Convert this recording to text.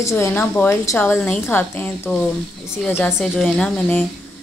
जो है ना बॉइल्ड चावल नहीं खाते हैं, तो इसी वजह से जो है ना मैंने।